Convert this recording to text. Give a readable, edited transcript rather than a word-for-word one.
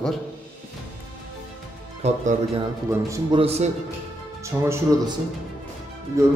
Var. Katlarda genel kullanım için. Burası çamaşır odası.